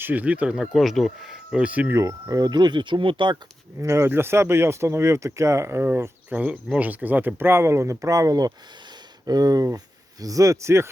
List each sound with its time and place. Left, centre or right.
0.0 s speech: right
0.5 s speech: centre
1.6 s speech: right
1.9 s speech: right
2.4 s speech: right
3.8 s speech: right
6.3 s speech: right